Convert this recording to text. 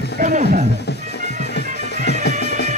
Kamukan.